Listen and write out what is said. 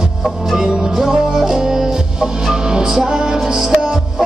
In your head, no time to stop.